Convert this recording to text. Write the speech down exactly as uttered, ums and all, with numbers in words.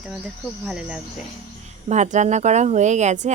তোমাদের খুব ভালো লাগবে। ভাত রান্না করা হয়ে গেছে।